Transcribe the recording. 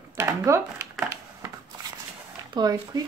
Tengo. Poi qui.